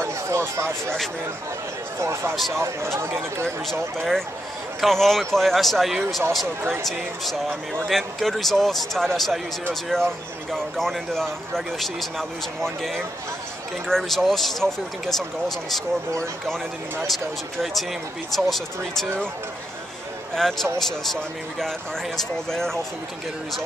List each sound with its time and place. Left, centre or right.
0.0 s speech: right
2.0 s speech: right
2.3 s speech: centre
2.6 s speech: right
4.7 s speech: centre
17.0 s speech: centre
20.4 s speech: centre